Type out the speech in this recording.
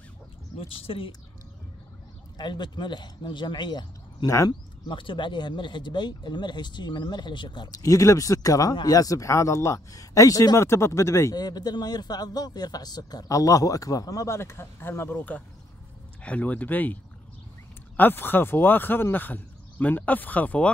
لو تشتري علبة ملح من الجمعية، نعم، مكتوب عليها ملح دبي، الملح يستوي من ملح لشكر، يقلب سكر. ها؟ نعم. يا سبحان الله، أي شيء مرتبط بدبي. إيه، بدل ما يرفع الضغط يرفع السكر. الله أكبر. فما بالك هالمبروكة. حلوة دبي، أفخر فواخر النخل، من أفخر فواخر.